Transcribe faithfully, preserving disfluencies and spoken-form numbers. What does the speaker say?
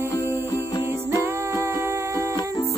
Wise men.